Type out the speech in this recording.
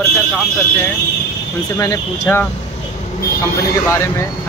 Worker काम करते हैं, उनसे मैंने पूछा कंपनी के बारे में।